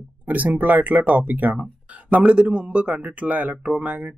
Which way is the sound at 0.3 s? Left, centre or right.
Right.